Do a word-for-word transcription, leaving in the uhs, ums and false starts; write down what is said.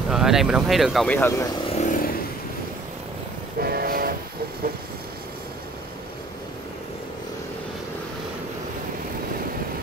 Rồi, ở đây mình không thấy được cầu Mỹ Thuận rồi.